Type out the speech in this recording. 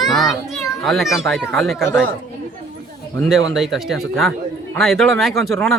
ಹಾಂ, ಕಾಲ್ ನೆಕ್ಕಂತ ಐತೆ, ಕಾಲ್ ನೆಕ್ಕಂತ ಐತೆ. ಒಂದೇ ಒಂದು ಐತೆ ಅಷ್ಟೇ ಅನ್ಸುತ್ತೆ. ಹಾಂ ಅಣ್ಣ, ಎದ್ದಳ ಮ್ಯಾಕ್ ಒಂಚೂರು ನೋಡೋಣ.